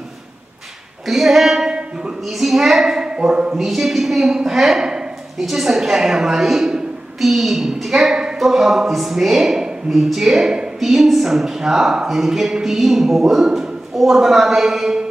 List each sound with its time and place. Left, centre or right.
1.0 s a sound: centre
2.2 s a woman's voice: centre
3.5 s a woman's voice: centre